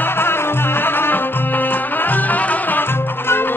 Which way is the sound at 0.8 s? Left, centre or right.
Left.